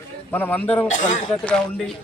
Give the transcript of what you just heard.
మనం అందరం కలిసికట్టుగా ఉండి.